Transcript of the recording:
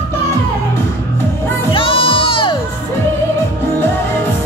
Yes!